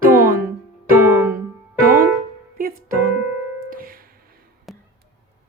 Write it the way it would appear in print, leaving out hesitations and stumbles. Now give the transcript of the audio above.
Тон, тон, тон, півтон.